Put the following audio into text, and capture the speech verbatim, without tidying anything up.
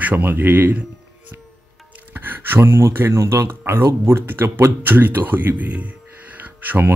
সমাজের সম্মুখে নূতন আলোকবর্তিকা প্রজ্বলিত হইবে।